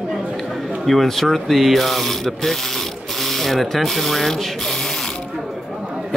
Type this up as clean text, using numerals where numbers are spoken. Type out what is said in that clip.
You insert the pick and a tension wrench.